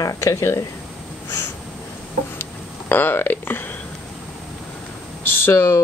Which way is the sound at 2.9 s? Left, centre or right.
Left.